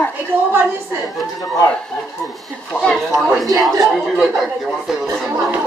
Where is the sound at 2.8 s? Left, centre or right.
Centre.